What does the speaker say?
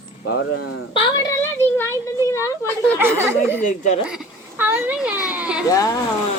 Power. பவுடரெல்லாம் நீங்க வாங்கி தந்தீங்கனாலும் போட்டுக்கலாம். வாங்கிட்டு இருக்கு தரேன். அவ்வளோதாங்க. ஏன்?